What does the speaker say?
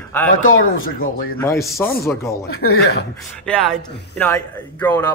My daughter was a goalie. My son's a goalie. Yeah. Yeah, growing up.